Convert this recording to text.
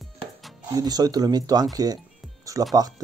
Io di solito lo metto anche sulla parte